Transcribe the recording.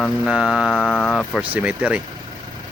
Ng First Cemetery.